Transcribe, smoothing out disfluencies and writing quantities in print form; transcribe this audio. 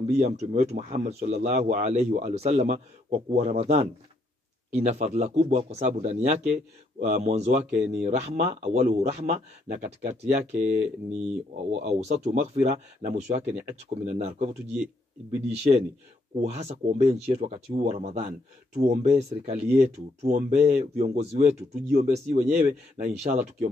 Mtume wetu Muhammad sallallahu alaihi wa alihi wasallama, kwa kuwa Ramadhan ina fadhila kubwa, kwa sababu ndani yake mwanzo wake ni rahma, awaluhu rahma, na katikati yake ni ausatu maghfira, na mwisho wake ni itqu minan nar. Kwa hivyo tujibidisheni hasa kuombea nchi yetu wakati huu wa Ramadhan, tuombee serikali yetu, tuombee viongozi wetu, tujiombee si wenyewe, na inshallah.